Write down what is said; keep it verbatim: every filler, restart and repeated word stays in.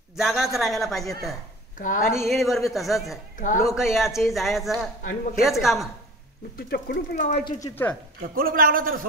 जागाच राहायला पाहिजे तर. का? आणि येळीवर बी तसंच. का? लोक याचे जायचं आणि मग हेच काम. मग तिथं कुलूप लावायचं तिथं. तर कुलूप लावलं तर.